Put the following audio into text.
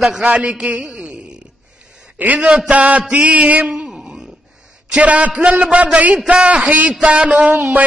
خالی کې. اذ تاتیهم، چې راتلل به دوی ته، حیتانهم.